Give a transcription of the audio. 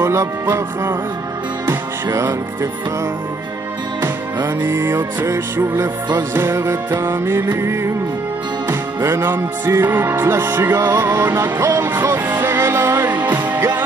כל הפחד שעל כתפיי, אני יוצא שוב לפזר את המילים, בין המציאות לשיגעון הכל חוזר אליי.